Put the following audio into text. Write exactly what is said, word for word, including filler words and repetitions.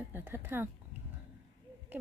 Rất là thích ha.